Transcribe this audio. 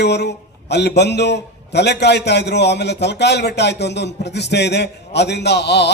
ಅವರು ಅಲ್ಲಿ ಬಂದು ತಲೆ ಕಾಯ್ತಾ ಇದ್ರು. ಆಮೇಲೆ ತಲಕಾಯಲ ಬೆಟ್ಟ ಆಯ್ತು ಅಂತ ಒಂದು ಪ್ರತಿಷ್ಠೆ ಇದೆ. ಆದ್ರಿಂದ ಆ.